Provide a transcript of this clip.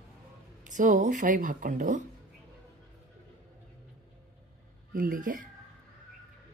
So 5 ಹಾಕ್ಕೊಂಡು ಇಲ್ಲಿಗೆ.